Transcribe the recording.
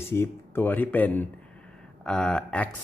Receive ตัวที่เป็น